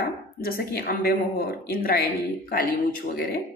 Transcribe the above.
जसं की आंबेमोहोर, इंद्रायणी, कालीमूछ वगैरे.